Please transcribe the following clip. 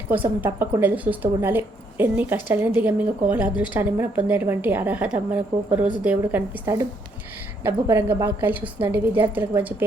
కోసం తప్పకుండా ఎదురు చూస్తూ ఉండాలి. ఎన్ని కష్టాలైనా దిగమింగుకోవాలి. అదృష్టాన్ని మనం పొందేటువంటి అర్హత మనకు ఒకరోజు దేవుడు కనిపిస్తాడు. డబ్బు పరంగా బాగా కలిసి వస్తుందండి. విద్యార్థులకు మంచి.